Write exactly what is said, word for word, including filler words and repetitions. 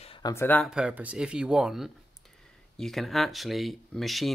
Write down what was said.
And for that purpose, if you want, you can actually machine